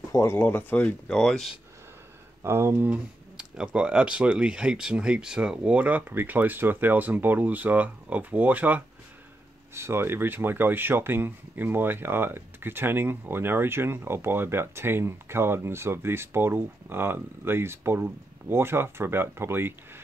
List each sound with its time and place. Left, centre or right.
0.1 s speech: left
0.4 s speech: left
1.0 s speech: centre
2.4 s speech: right
2.9 s speech: centre
9.8 s speech: right